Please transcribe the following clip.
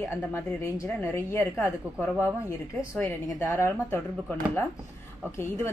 அந்த மாதிரி ரேஞ்சில் நிறைய இருக்குது. அதுக்கு குறைவாகவும் இருக்குது. ஸோ இதை நீங்கள் தாராளமாக தொடர்பு கொள்ளலாம். ஓகே, இது.